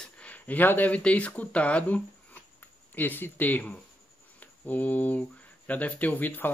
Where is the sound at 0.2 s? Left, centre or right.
Left.